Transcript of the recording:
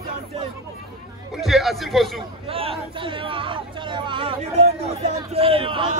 Wontie Assin Fosu.